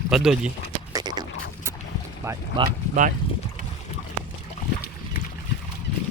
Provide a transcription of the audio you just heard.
Bhadoji, bye bye bye.